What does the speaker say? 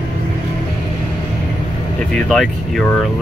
If you'd like your